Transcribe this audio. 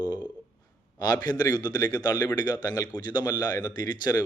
ആഭ്യന്തര യുദ്ധത്തിലേക്ക് തള്ളിവിടുക തങ്ങൾക്ക് ഉചിതമല്ല എന്ന തിരിച്ചറിവ്.